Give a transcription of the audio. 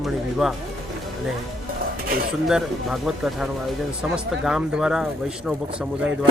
વિવાહ અને એ સુંદર ભાગવત કથાનું આયોજન સમસ્ત ગામ દ્વારા, વૈષ્ણવ ભક્ત સમુદાય દ્વારા.